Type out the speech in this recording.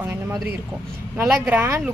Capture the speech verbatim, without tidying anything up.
இந்த மாதிரி இருக்கும். நல்லா கிராண்ட்.